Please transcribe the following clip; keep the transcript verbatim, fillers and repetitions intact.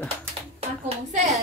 A como sea.